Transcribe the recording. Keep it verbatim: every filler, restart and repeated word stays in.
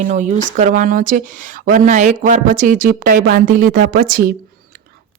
Use કરવાનો છે, વરના એકવાર પછી જીપ ટાઈ બાંધી લીધા પછી.